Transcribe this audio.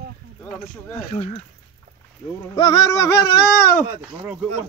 وخر وخر.